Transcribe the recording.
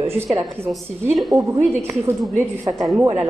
Jusqu'à la prison civile, au bruit des cris redoublés du fatal mot à la